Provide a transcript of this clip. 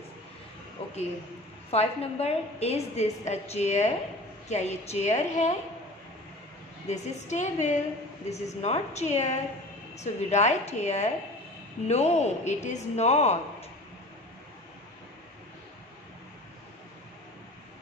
Okay, 5 number, is this a chair? क्या ये chair है? This is table, this is not chair. So we write here, no, it is not.